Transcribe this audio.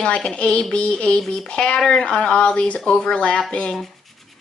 Like an A, B, A, B pattern on all these overlapping.